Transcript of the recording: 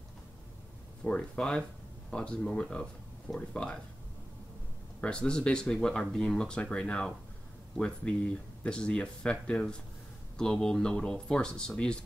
45, Hodge's moment of 45. Right, so this is basically what our beam looks like right now with this is the effective global nodal forces. So these